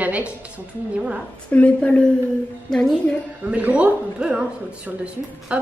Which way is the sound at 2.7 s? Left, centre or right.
Centre.